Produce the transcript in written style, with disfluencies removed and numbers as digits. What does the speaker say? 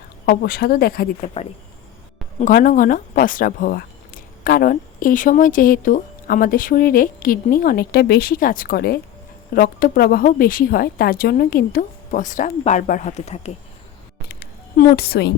অবসাদও দেখা দিতে পারে। ঘন ঘন প্রস্রাব হওয়া, কারণ এই সময় যেহেতু আমাদের শরীরে কিডনি অনেকটা বেশি কাজ করে, রক্ত প্রবাহ বেশি হয়, তার জন্য কিন্তু প্রস্রাব বারবার হতে থাকে। Mood swing.